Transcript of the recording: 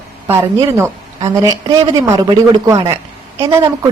പറഞ്ഞിരുന്നു. അങ്ങനെ രേവതി മറുപടി കൊടുക്കുവാണ്. എന്നാൽ നമുക്ക്.